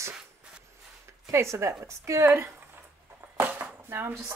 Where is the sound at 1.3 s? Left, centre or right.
Right.